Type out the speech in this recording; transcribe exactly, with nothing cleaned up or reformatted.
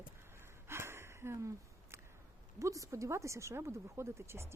Ем, Буду сподіватися, що я буду виходити частіше.